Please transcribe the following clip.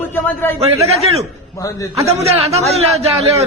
ముఖ్యమంత్రి. మరి ఎట్లా గెలిచాడు? అంతకుముందు.